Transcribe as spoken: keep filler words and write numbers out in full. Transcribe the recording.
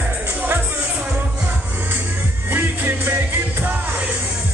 That's the timer. We can make it pop.